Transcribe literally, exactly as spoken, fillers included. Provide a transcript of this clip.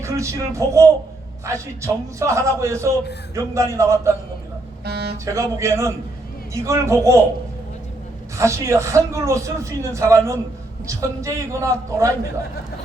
글씨를 보고 다시 정사하라고 해서 명단이 나왔다는 겁니다. 제가 보기에는 이걸 보고 다시 한글로 쓸 수 있는 사람은 천재이거나 또라이입니다.